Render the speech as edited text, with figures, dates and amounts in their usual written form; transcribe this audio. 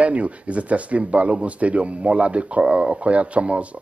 Venue is the Teslim Balogun Stadium, Molade Okoya Thomas.